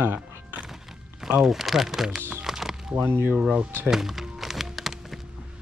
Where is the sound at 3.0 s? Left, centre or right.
Right.